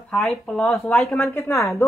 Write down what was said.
5 plus Y का मान कितना है? 2।